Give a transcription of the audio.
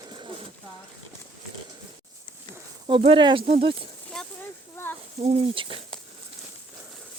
Обережно, доць. Я прийшла. Умнічка.